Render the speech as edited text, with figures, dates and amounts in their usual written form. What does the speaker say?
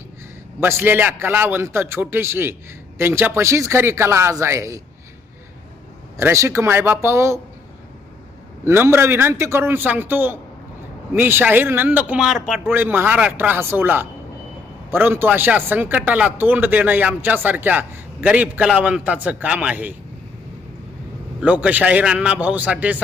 बसलेल्या कलावंत छोटेशी, त्यांच्यापाशीच खरी कला आज आहे. रसिक मायबापाओ, नम्र विनंती करून सांगतो, मी शाहीर नंदकुमार पाटोळे महाराष्ट्र हसवला, परंतु अशा संकटाला तोंड देणं हे आमच्यासारख्या गरीब कलावंताचं काम आहे. लोकशाहीर अण्णाभाऊ साठे.